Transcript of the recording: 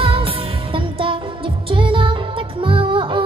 Tamta dziewczyna tak mało.